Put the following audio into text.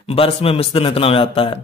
वर्ष में मिश्रण इतना हो जाता है।